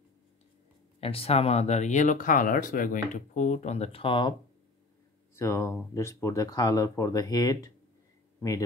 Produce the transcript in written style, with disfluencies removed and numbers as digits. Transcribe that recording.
And some other yellow colors we are going to put on the top. So let's put the color for the head, middle.